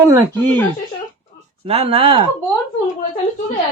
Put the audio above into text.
নাকি? না না, বোন ফোন করেছে, আমি চলে।